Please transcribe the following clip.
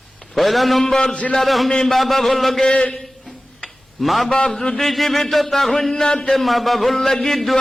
পয়লা নম্বর সিলা রহমি মা বাপর লগে। মা বাপ যুদি জীবিত থাকইন না, তে মা বাপর লাগি দোয়া।